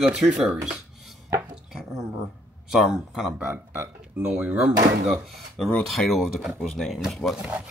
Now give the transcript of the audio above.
The Three Fairies. Can't remember. Sorry, I'm kind of bad at remembering the real title of the people's names, but.